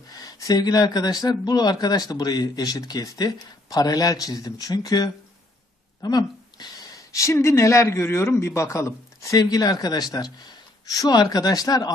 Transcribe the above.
Sevgili arkadaşlar, bu arkadaş da burayı eşit kesti. Paralel çizdim çünkü. Tamam. Şimdi neler görüyorum bir bakalım. Sevgili arkadaşlar, şu arkadaşlar.